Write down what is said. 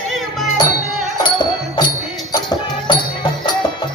மரம் மேல ஒரு குச்சி.